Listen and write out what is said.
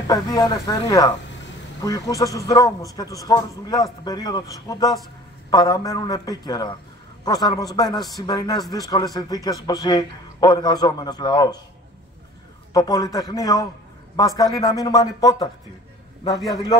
Παιδεία, ελευθερία που ηχούσε στους δρόμους και τους χώρους δουλειάς την περίοδο της Χούντας παραμένουν επίκαιρα, προσαρμοσμένα στις σημερινές δύσκολες συνθήκες που ζει ο εργαζόμενος λαός. Το Πολυτεχνείο μας καλεί να μείνουμε ανυπότακτοι, να διαδηλώσουμε.